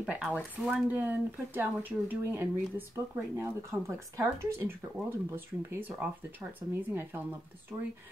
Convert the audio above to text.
By Alex London. Put down what you're doing and read this book right now. The complex characters, intricate world, and blistering pace are off the charts amazing. I fell in love with the story.